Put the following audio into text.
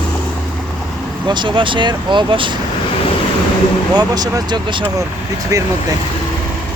বসবাসের অবসবাসযোগ্য শহর পৃথিবীর মধ্যে।